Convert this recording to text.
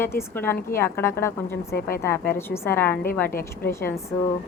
తీసుకోవడానికి అక్కడక్కడ కొంచెం సేపు అయితే ఆపారు. చూసారా అండి వాటి ఎక్స్ప్రెషన్స్.